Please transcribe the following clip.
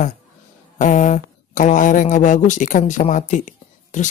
Kalau airnya nggak bagus, ikan bisa mati. Terus.